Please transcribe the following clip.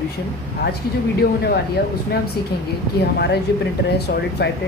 आज की जो वीडियो होने वाली है उसमें हम सीखेंगे कि हमारा जो प्रिंटर है सॉलिड 510।